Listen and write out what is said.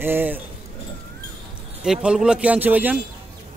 এই ফলগুলো কে আনছে ভাইজান?